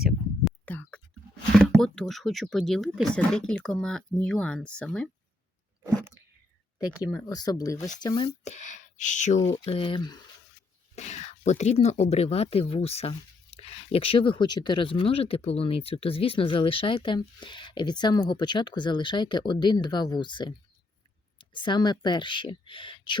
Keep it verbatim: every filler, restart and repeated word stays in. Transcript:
Так, отож, хочу поділитися декількома нюансами, такими особливостями, що е, потрібно обривати вуса. Якщо ви хочете розмножити полуницю, то, звісно, залишайте від самого початку залишайте один-два вуси. Саме перші.